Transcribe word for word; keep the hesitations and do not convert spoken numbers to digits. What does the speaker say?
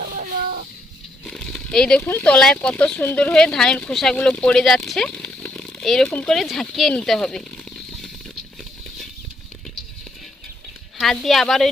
এই দেখুন তলায় কত সুন্দর হয়ে ধানের খোসাগুলো পড়ে যাচ্ছে। এইরকম করে ঝাঁকিয়ে নিতে হবে। হাত দিয়ে আবার ওই।